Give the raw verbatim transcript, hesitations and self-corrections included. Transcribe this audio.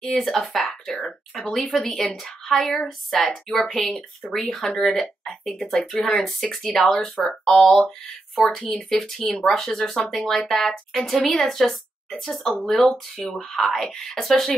is a factor. I believe for the entire set, you are paying three hundred, I think it's like three hundred sixty dollars for all fourteen, fifteen brushes or something like that. And to me, that's just, that's just a little too high, especially